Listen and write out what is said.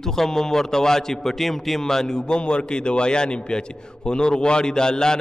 تخم هم ورته واچي، په ټیم ټیم باندې اوبه هم ورکوي، دوایانې هم پرې اچوي، خو نور غواړي د الله.